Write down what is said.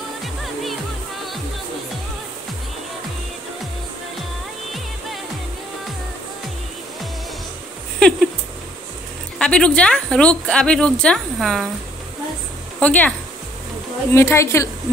अभी रुक जा, रुक, अभी रुक जा। हाँ हो गया मिठाई खिल।